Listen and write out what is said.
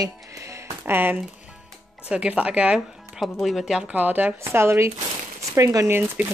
So give that a go, probably with the avocado. Celery, spring onions because